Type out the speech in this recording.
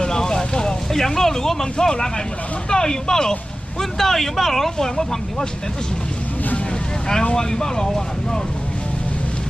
羊肉炉我门口有人来无啦？阮兜羊肉炉，阮兜羊肉炉拢无人我捧场，我实在足生气。来，予我羊肉炉，予我啦，羊肉炉。